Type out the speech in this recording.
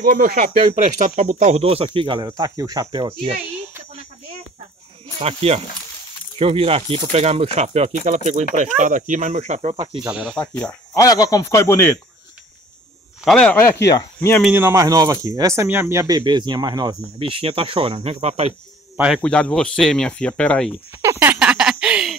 Pegou meu chapéu emprestado pra botar os doces aqui, galera. Tá aqui o chapéu aqui, ó. Aí, você põe na cabeça. Tá aqui, ó. Deixa eu virar aqui pra pegar meu chapéu aqui, que ela pegou emprestado aqui, mas meu chapéu tá aqui, galera. Tá aqui, ó. Olha agora como ficou aí bonito. Galera, olha aqui, ó. Minha menina mais nova aqui. Essa é minha bebezinha mais novinha. A bichinha tá chorando. Vem que o papai vai cuidar de você, minha filha. Pera aí.